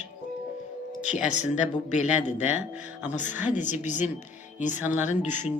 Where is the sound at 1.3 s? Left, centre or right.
Left.